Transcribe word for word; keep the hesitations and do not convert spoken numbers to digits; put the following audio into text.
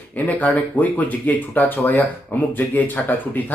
એને કારણે કોઈ કોઈ જગ્યાએ છૂટાછવાયા અમુક જગ્યાએ છાટાછૂટી થાય.